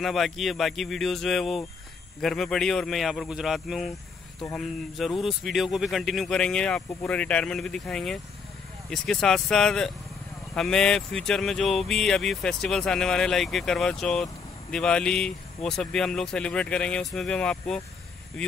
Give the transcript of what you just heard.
बाकी है, बाकी वीडियोस जो है वो घर में पड़ी है और मैं यहाँ पर गुजरात में हूँ, तो हम ज़रूर उस वीडियो को भी कंटिन्यू करेंगे, आपको पूरा रिटायरमेंट भी दिखाएंगे। इसके साथ साथ हमें फ्यूचर में जो भी अभी फेस्टिवल्स आने वाले हैं लाइक करवा चौथ, दिवाली, वो सब भी हम लोग सेलिब्रेट करेंगे, उसमें भी हम आपको।